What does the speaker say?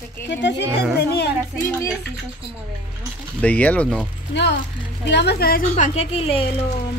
¿Qué tacitas venían? Para hacer moldecitos como de, no sé. ¿De hielo no? No, digamos que es un panqueque y le lo